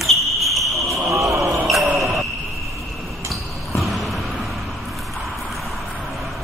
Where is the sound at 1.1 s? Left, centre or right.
Right.